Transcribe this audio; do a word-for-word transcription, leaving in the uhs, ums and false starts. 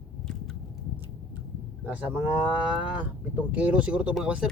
Nasa mga pitong kilo siguro ito mga master.